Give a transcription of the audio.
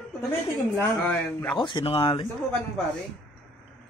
Tumitikim lang. Ako, sinungaling. Subukan mo, pare.